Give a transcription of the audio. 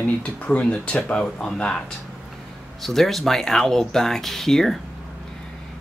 I need to prune the tip out on that. So there's my aloe back here.